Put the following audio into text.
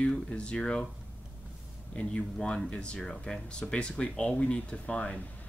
Is 0 and u1 is 0, okay? So basically all we need to find